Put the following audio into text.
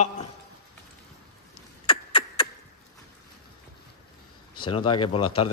Se nota que por las tardes.